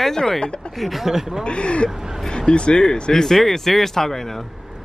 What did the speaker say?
Android. He's serious. He's serious. Serious talk right now.